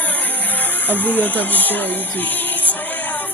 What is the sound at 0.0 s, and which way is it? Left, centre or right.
Music, left.